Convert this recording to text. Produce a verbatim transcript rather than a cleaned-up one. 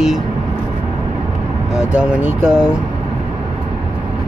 Uh, Delmonico.